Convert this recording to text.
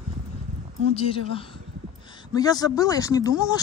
Вот дерево. Но я забыла, я ж не думала,